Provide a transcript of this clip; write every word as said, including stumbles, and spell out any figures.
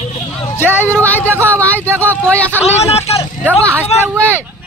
जय वीरू भाई, देखो भाई देखो, कोई असर नहीं, देखो हंसते हुए।